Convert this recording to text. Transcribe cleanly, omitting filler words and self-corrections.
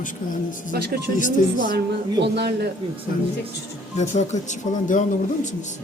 Başka yani sizin Başka çocuğunuz var mı? Yok. Onlarla Yok, sadece tek çocuk. Refakatçi falan devamlı burada mısınız?